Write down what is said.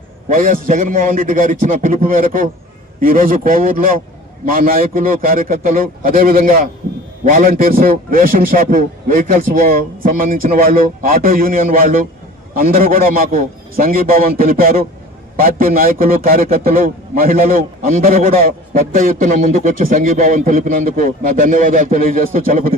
YS Jaganmohan Reddy గారు ఇచ్చిన పిలుపు మేరకు ఈ రోజు కోవూరులో మా నాయకులు, కార్యకర్తలు, అదేవిధంగా volunteers, ration shop vehicles సంబంధించిన వాళ్ళు, ఆటో యూనియన్ వాళ్ళు అందరూ కూడా మాకు సంఘీభావం తెలిపారు. పార్టీ నాయకులు, కార్యకర్తలు, మహిళలు అందరూ కూడా పెద్ద ఎత్తున ముందుకొచ్చి సంఘీభావం తెలిపినందుకు నా ధన్యవాదాలు తెలియజేస్తూ చలపతి.